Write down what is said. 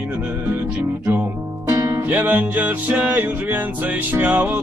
Inny Jimmy Joe. Nie będziesz się już więcej śmiało.